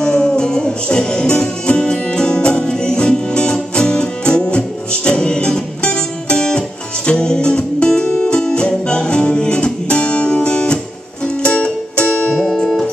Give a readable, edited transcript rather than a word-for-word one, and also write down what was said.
Oh, stand by me. Oh, stand, stand by me. Yeah.